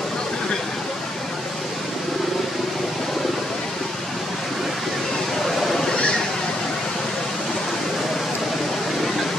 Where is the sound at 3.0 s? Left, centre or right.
Centre.